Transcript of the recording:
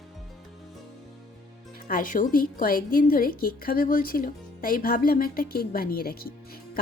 আর সৌভিক কয়েকদিন ধরে কেক খাবে বলছিল, তাই ভাবলাম একটা কেক বানিয়ে রাখি।